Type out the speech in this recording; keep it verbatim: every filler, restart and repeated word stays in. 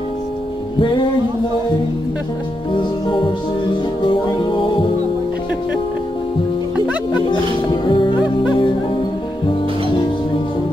Where you lay, hills and horses are growing old. And this burden here keeps me from.